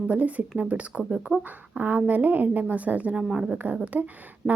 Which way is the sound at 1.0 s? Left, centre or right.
Centre.